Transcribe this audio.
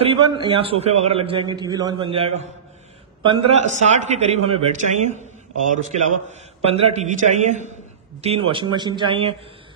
तकरीबन यहाँ सोफे वगैरह लग जाएंगे, टीवी लॉन्च बन जाएगा। 15-60 के करीब हमें बेड चाहिए और उसके अलावा 15 टीवी चाहिए, 3 वॉशिंग मशीन चाहिए।